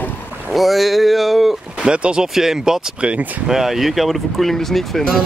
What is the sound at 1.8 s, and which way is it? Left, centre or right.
Speech, centre.